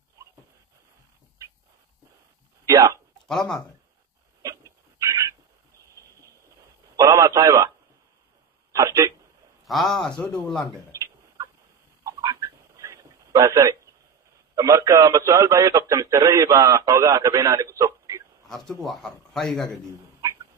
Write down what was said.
Ya. Qola maa tahay? Qolamaa tahayba Harti. Haa, soo dhowo, Landheere. Mahasani. Marka ma su-aal baa ii qabta mise ra'yi baa xoogaa raba inaan igu soo kordhiyo? Hartigu waa xor, ra'yigaaga dhiibo.